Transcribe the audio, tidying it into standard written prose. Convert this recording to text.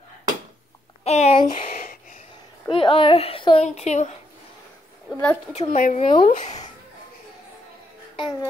And we are going to go back into my room. And